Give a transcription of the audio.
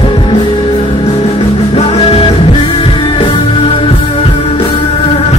Right here.